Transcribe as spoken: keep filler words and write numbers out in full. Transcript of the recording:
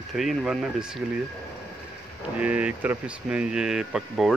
Three in one है basically ये। ये एक तरफ इसमें ये पक बोर्ड।